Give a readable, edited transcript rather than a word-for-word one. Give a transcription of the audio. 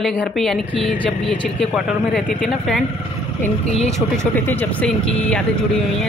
घर पे, यानी कि जब BHEL के क्वार्टर में रहते थे ना फ्रेंड, इनके ये छोटे छोटे थे जब से इनकी यादें जुड़ी हुई हैं।